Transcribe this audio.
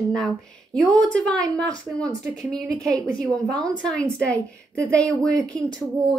Now, your divine masculine wants to communicate with you on Valentine's Day that they are working towards.